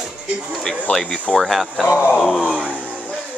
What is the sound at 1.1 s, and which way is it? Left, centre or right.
Speech, left.